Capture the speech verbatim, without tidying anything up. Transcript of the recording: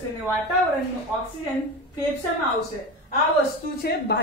અને વાતાવરણનું ઓક્સિજન ફેફસામાં આવશે. આ વસ્તુ છે.